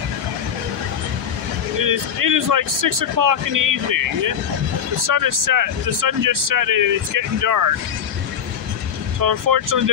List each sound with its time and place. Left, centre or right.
1.8 s speech: right
9.2 s speech: right